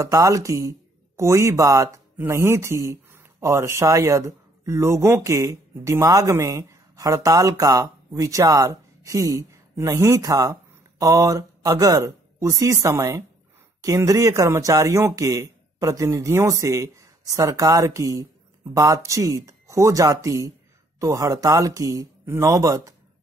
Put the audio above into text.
हड़ताल की कोई बात नहीं थी और शायद लोगों के दिमाग में हड़ताल का विचार ही नहीं था। और अगर उसी समय केंद्रीय कर्मचारियों के प्रतिनिधियों से सरकार की बातचीत हो जाती तो हड़ताल की नौबत।